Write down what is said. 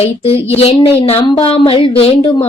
வைத்து என்னை நம்பாமல் வேண்டும்.